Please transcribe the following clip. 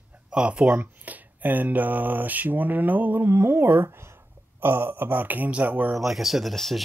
Forum, and she wanted to know a little more about games that were, like I said, the decision.